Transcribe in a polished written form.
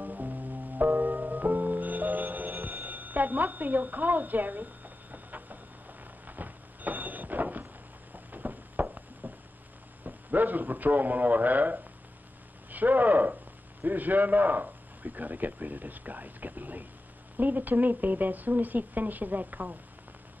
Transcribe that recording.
That must be your call, Jerry. This is Patrolman O'Hare. Sure, he's here now. We gotta get rid of this guy. It's getting late. Leave it to me, baby, as soon as he finishes that call.